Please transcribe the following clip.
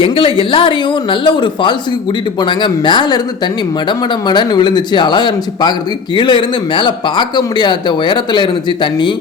எங்களை எல்லாரையும் நல்ல ஒரு ஃபால்ஸுக்கு கூட்டிட்டு போனாங்க. மேல இருந்து தண்ணி மட மட மடன்னு விழுந்துச்சு. அழகா இருந்துச்சு பாக்குறதுக்கு. கீழே இருந்து மேல பார்க்க முடியாத உயரத்துல இருந்துச்சு தண்ணி.